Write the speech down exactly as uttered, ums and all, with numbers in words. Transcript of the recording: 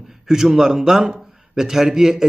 hücumlarından ve terbiye